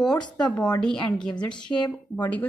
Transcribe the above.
Supports the body and gives its shape, body को।